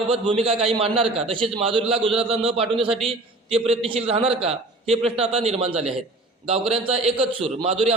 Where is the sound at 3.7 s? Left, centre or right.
Right.